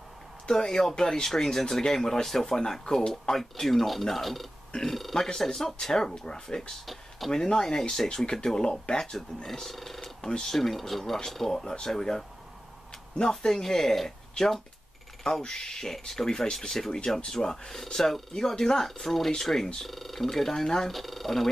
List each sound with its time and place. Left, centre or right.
0.5 s speech: centre
10.2 s speech: left
10.5 s speech: centre
13.2 s speech: centre
20.9 s speech: centre